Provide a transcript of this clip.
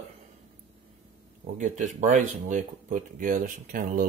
We'll get this brazing liquid put together, some kind of little